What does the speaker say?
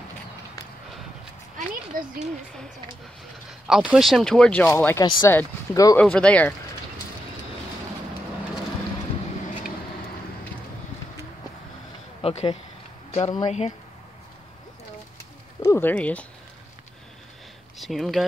I need to zoom this in so I can see. I'll push him towards y'all, like I said. Go over there. Okay. Got him right here. Ooh, there he is. See him, guys?